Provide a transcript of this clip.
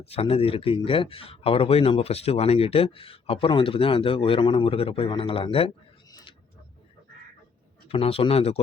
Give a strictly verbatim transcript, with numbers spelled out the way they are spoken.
சன்னதி இருக்குது இங்கே. அவரை போய் நம்ம ஃபஸ்ட்டு வணங்கிட்டு அப்புறம் வந்து பார்த்திங்கன்னா அந்த உயரமான முருகரை போய் வணங்கலாங்க. இப்போ நான் சொன்ன அந்த.